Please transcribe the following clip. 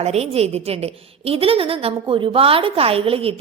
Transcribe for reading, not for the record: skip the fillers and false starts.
വളരുകയും ചെയ്തിട്ടുണ്ട്. ഇതിൽ നിന്ന് നമുക്ക് ഒരുപാട് കായ്കൾ കിട്ടി.